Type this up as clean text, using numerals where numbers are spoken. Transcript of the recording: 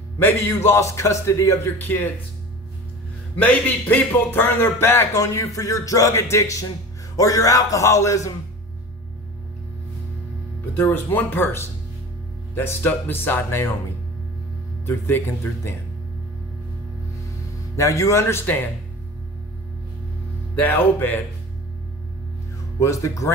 Maybe you lost custody of your kids. Maybe people turned their back on you for your drug addiction or your alcoholism. But there was one person that stuck beside Naomi through thick and through thin. Now you understand that Obed was the